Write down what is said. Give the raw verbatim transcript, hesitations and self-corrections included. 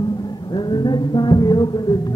And the next time he opened his